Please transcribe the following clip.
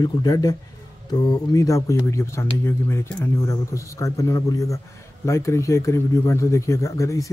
बिल्कुल डेड है। तो उम्मीद आपको ये वीडियो पसंद आई होगी। मेरे channel new arrival को सब्सक्राइब करना ना भूलिएगा, लाइक करें, शेयर करें, वीडियो को एंड तक देखिएगा। अगर इसी।